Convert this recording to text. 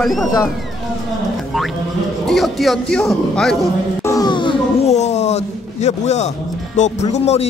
빨리 가자. 뛰어, 뛰어, 뛰어. 아이고. 우와, 얘 뭐야? 너 붉은 머리.